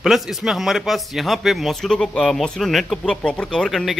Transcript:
plus इसमें हमारे पास यहाँ पे मॉस्किटो नेट को पूरा प्रॉपर कवर करने के